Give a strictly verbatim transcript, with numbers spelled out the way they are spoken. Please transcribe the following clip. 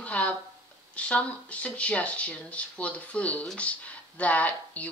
Have some suggestions for the foods that you